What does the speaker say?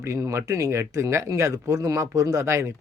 அப்படின்னு மட்டும் நீங்கள் எடுத்துங்க. இங்கே அது பொருந்துமா பொருந்தாதான் எனக்கு.